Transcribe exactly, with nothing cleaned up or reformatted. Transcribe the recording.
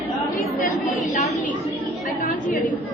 Please tell me loudly. I can't hear you.